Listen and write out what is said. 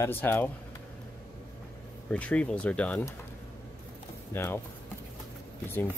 That is how retrievals are done now using